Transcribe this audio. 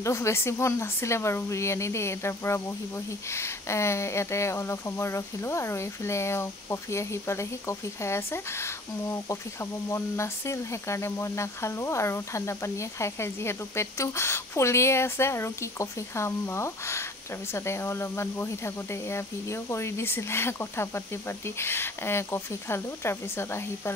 কিন্তু বেছি মন নাছিলে বাৰু বিৰিয়ানী দেই। তাৰ পৰা বহি বহি ইয়াতে অলপ সময় ৰখিলোঁ আৰু এইফালে কফি আহি পালেহি, কফি খাই আছে। মোৰ কফি খাব মন নাছিল, সেইকাৰণে মই নাখালোঁ আৰু ঠাণ্ডা পানীয়ে খাই খাই যিহেতু পেটটো ফুলিয়ে আছে আৰু কি কফি খাম আৰু। তাৰপিছতে অলপমান বহি থাকোঁতে এয়া ভিডিঅ' কৰি দিছিলে, কথা পাতি পাতি কফি খালোঁ। তাৰপিছত আহি পালে।